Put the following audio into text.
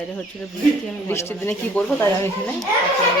হচ্ছিল বৃষ্টি, আমি বৃষ্টির দিনে কি করবো, তাই আমি এখানে।